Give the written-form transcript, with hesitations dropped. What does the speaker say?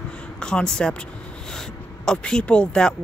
concept of people that